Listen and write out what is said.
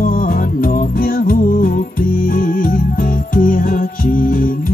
Nó tia hù pi tia chỉ.